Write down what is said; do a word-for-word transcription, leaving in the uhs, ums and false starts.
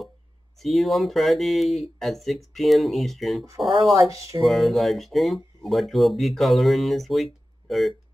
See you on Friday at six P M Eastern for our live stream. For our live stream, which will be coloring this week. Or.